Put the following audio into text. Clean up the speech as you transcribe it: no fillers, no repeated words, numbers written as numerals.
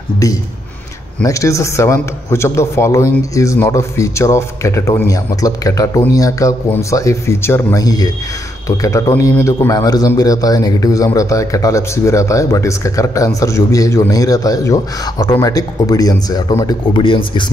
D. Next is seventh, which of the following is not a feature of catatonia. मतलब catatonia का कौन सा एक फीचर नहीं है? तो कैटाटोनिया में देखो मैनरिज्म भी रहता है, नेगेटिविज्म रहता है, कैटालेप्सी भी रहता है, बट इसका करेक्ट आंसर जो भी है जो नहीं रहता है, जो ऑटोमेटिक ओबीडियंस है। ऑटोमेटिक ओबीडियंस इसमें।